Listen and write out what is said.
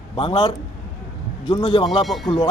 বাংলার জন্য যে বাংলা পক্ষ লড়াই।